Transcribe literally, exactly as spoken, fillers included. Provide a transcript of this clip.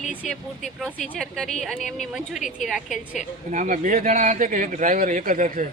છે, પૂરતી પ્રોસિજર કરી અને એમની મંજૂરીથી રાખેલ છે. અને આમાં બે જણા હશે કે એક ડ્રાઈવર એક જ હશે?